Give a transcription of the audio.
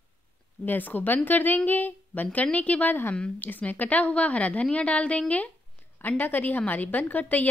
Gas को बंद कर देंगे। बंद करने के बाद हम इसमें कटा हुआ हरा धनिया डाल देंगे। अंडा करी हमारी बनकर तैयार।